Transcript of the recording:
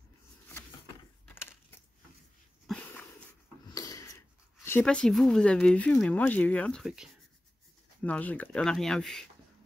Je sais pas si vous, vous avez vu, mais moi j'ai vu un truc. Non, je rigole, on n'a rien vu.